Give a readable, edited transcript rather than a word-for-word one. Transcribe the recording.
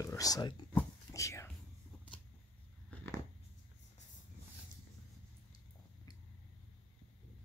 Other side here.